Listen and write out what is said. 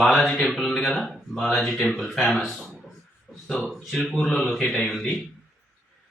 Balaji temple ఉంది కదా, Balaji temple famous. So చిలుకూరులో locate అయి ఉంది.